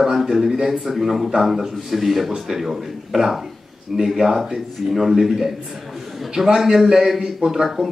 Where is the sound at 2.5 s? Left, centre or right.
Centre.